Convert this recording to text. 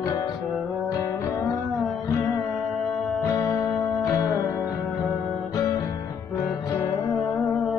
Selamanya.